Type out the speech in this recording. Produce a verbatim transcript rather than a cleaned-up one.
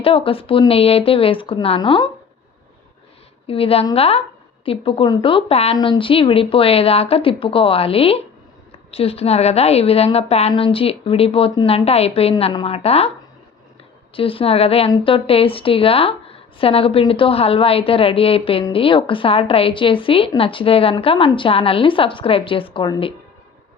ఒక స్పూన్ నెయ్యి అయితే వేసుకున్నాను. ఈ విధంగా తిప్పుకుంటూ ప్యాన్ నుంచి విడిపోయేదాకా తిప్పుకోవాలి. చూస్తున్నారు కదా, ఈ విధంగా ప్యాన్ నుంచి విడిపోతుందంటే అయిపోయిందనమాట. చూస్తున్నారు కదా, ఎంతో టేస్టీగా శనగపిండితో హల్వా అయితే రెడీ అయిపోయింది. ఒకసారి ట్రై చేసి నచ్చితే కనుక మన ఛానల్ని సబ్స్క్రైబ్ చేసుకోండి.